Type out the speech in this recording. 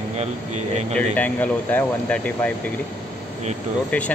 Angle, ये tilt angle होता है 135 डिग्री। रोटेशन।